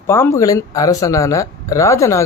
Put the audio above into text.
பாம்புகளின் அரசனான ராஜநாக.